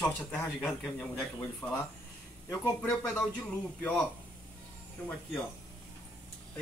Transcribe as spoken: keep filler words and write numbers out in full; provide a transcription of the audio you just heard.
Short até rasgado que a minha mulher acabou de falar. Eu comprei o pedal de loop, ó. Filma aqui, ó.